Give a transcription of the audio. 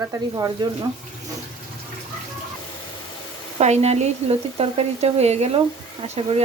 তাড়াতাড়ি হওয়ার জন্য। ফাইনালি লতির তরকারিটা হয়ে গেল। আশা করি।